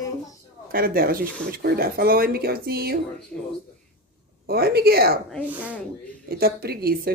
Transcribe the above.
Cara dela, gente, acabou de acordar. Fala oi, Miguelzinho. Oi, Miguel. Oi, gente. Ele tá com preguiça.